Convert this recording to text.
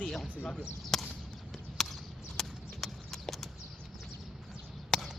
4ครับรับอยู่